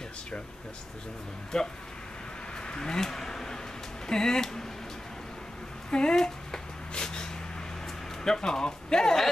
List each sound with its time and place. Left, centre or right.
1.5 s speech: centre
2.6 s speech: left
5.9 s speech: left
6.1 s a sound: centre
8.2 s speech: centre